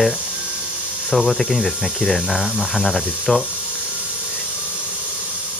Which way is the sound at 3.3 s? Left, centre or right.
Centre.